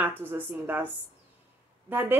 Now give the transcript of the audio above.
Assim, da